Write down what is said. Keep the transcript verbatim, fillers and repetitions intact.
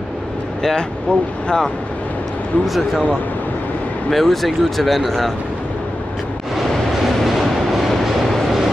Ja, bro her. Huse kommer med udsigt ud til vandet her.